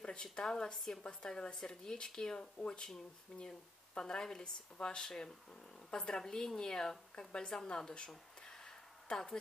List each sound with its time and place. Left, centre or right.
0.0 s a woman's voice: centre
9.1 s a woman's voice: centre